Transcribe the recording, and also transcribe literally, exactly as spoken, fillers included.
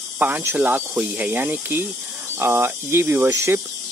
पाँच लाख हुई है, यानी कि ये व्यूअरशिप।